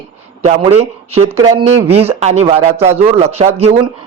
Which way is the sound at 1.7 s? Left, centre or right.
Right.